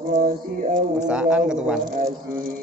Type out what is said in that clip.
Masa'an katowan.